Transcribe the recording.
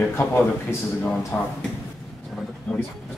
A couple other pieces that go on top.